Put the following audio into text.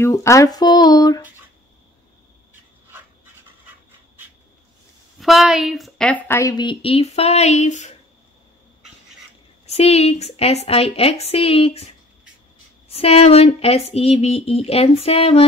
U R 4. 5 F I V E 5. 6 S I X 6. 7 S E V E N 7.